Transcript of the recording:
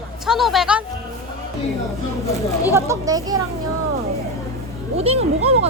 1,500원? 이거 떡 4개랑요. 오뎅은 뭐가 뭐가?